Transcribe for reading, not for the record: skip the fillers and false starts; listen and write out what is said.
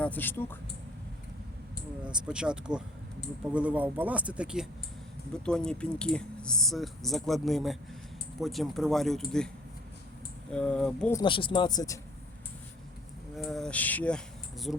Штук. Спочатку повиливав баласти такі бетонні піньки з закладними, потім приварюю туди болт на 16, ще.